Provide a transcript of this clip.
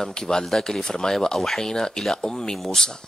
की वालदा के लिए फरमाया व औहैना इला उम्मी मूसा।